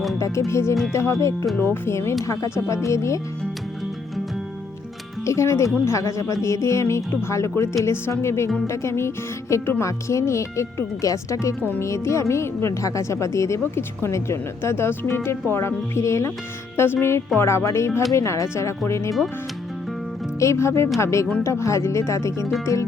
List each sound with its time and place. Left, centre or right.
0.2 s speech: left
5.2 s speech: left
16.7 s speech: left
20.4 s speech: left